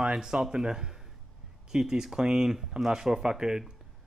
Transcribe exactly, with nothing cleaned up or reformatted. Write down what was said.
Find something to keep these clean. I'm not sure if I could.